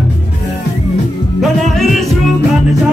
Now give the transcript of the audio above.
Kana iri shuga.